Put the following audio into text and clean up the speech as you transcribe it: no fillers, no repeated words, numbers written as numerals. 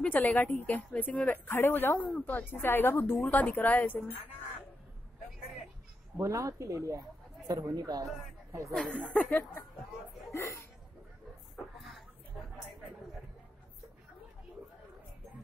भी चलेगा, ठीक है। वैसे मैं खड़े हो जाऊँ तो अच्छे से आएगा, वो दूर का दिख रहा है ऐसे में। बोलना मत कि ले लिया है सर, हो नहीं पाया ऐसा बोलना।